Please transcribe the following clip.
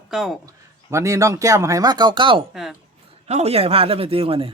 เก้า วันนี้น้องแก้มให้มา99 ค่ะ เฮาใหญ่พลาดแล้วไม่ตีวันนี้